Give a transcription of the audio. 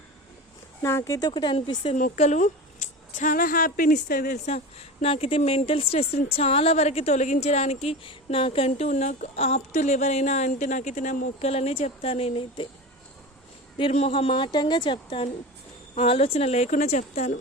నాకైతే ఒకటి అనిపిస్తుంది, మొక్కలు చాలా హ్యాపీని ఇస్తాయి తెలుసా. నాకైతే మెంటల్ స్ట్రెస్ని చాలా వరకు తొలగించడానికి నాకంటూ ఉన్న ఆప్తులు ఎవరైనా అంటే నాకైతే నా మొక్కలనే చెప్తాను. నేనైతే నిర్మోహమాటంగా చెప్తాను, ఆలోచన లేకుండా చెప్తాను.